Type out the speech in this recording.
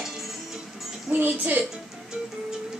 We need to.